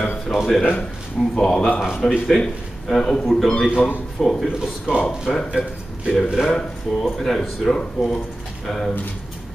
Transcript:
Fra dere om hva det er som er viktig, og hvordan vi kan få til å skape et bedre og rausere og.